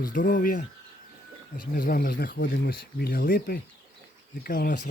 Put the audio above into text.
Здоров'я. Ось ми з вами знаходимося біля липи, яка у нас.